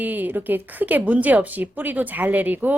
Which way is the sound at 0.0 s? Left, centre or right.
Right.